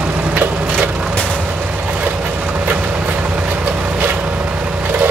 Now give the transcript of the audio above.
(no speech)